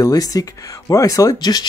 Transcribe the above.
Realistic. Where I saw it, just